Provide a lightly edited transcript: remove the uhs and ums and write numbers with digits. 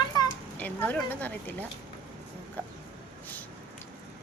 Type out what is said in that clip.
എന്തോരം ഉണ്ടെന്ന് അറിയത്തില്ല, നോക്കാം.